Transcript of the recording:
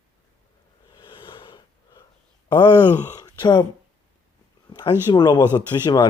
아유, 참. 한심을 넘어서 두심.